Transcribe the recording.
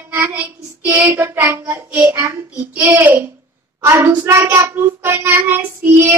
करना है किसके, तो ट्रायंगल AMP के। और दूसरा क्या प्रूफ करना है, CA।